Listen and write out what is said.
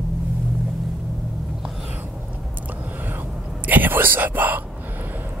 Hey, what's up,